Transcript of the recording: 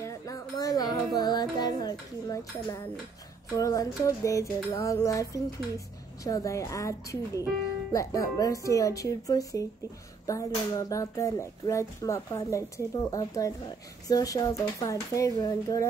Forget not my law, but let thine heart keep my commandments. For length of days and long life and peace shall they add to thee. Let not mercy and truth forsake thee. Bind them about thy neck, write them upon thy table of thine heart. So shalt thou find favor and good.